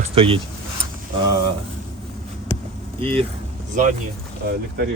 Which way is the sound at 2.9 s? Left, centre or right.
Right.